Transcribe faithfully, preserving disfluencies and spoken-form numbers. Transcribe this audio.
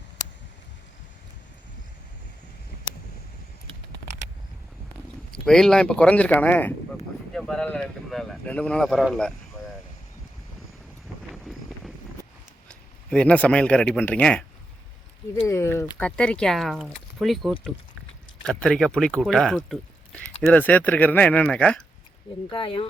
வெயில்லாம் இப்போ குறைஞ்சிருக்கானே? இப்போ கொஞ்சம் பரவாயில்ல, ரெண்டு மூணு நாள். ரெண்டு மூணு நாளாக பரவாயில்ல. இது என்ன சமையலுக்கா ரெடி பண்ணுறீங்க? இது கத்தரிக்காய் புளிக்கூட்டு. கத்திரிக்காய் புளிக்கூட்டா? புளிக்கூட்டு. இதில் சேர்த்துருக்கிறதுனா என்னென்னக்கா? வெங்காயம்.